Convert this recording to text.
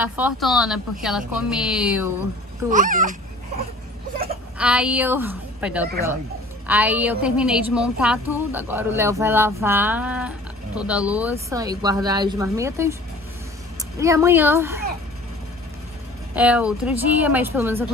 A fortuna, porque ela comeu tudo. Aí eu... O pai dela pegou ela. Aí eu terminei de montar tudo. Agora o Léo vai lavar toda a louça e guardar as marmitas. E amanhã é outro dia, mas pelo menos eu